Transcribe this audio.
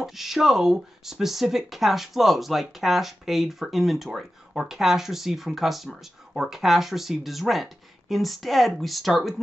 Show specific cash flows like cash paid for inventory or cash received from customers or cash received as rent. Instead, we start with